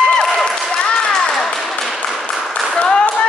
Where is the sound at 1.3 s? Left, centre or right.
Centre.